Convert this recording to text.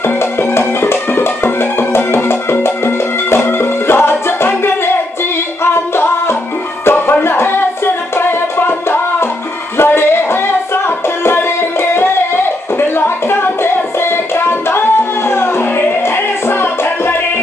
राज अंग्रेजी आंधा, कफन है सिर पे बांधा, लड़े हैं साथ लड़ेंगे, मिला कांधे से कांधा। लड़े हैं साथ लड़ेंगे।